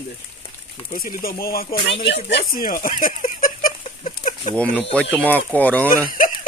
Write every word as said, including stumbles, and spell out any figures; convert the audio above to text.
Depois que ele tomou uma corona, ele ficou assim, ó. O homem não pode tomar uma corona.